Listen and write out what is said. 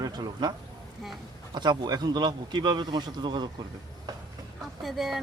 একটা লোক না? হ্যাঁ। আচ্ছা আপু, এখন দোলা আপু কিভাবে তোমার সাথে যোগাযোগ করবে? আপনাদের।